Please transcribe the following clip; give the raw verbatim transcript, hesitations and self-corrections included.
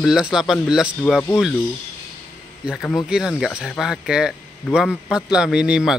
delapan belas, dua puluh ya kemungkinan nggak saya pakai. dua puluh empat lah minimal.